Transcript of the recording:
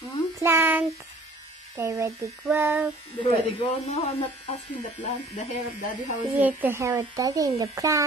Plant. They ready grow. They ready grow? No, I'm not asking the plant. The hair of Daddy, how is it? The hair of Daddy in the plant.